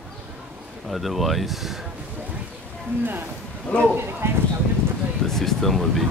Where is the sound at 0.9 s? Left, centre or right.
Centre.